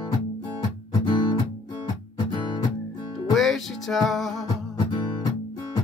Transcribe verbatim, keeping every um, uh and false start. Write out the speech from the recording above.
The way she talks.